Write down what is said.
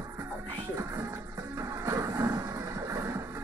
Oh, shoot.